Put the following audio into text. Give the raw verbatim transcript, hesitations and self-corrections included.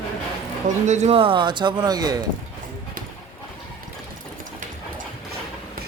겁내지 마. 차분하게.